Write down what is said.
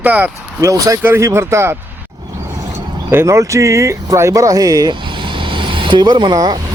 व्यवसाय करही भरतात. रेनॉल्टची ट्रायबर आहे, ट्रेबर म्हणा.